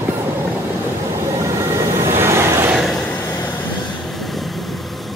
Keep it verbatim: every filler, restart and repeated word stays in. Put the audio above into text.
(no speech)